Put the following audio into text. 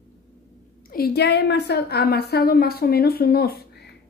Y ya he amasado más o menos unos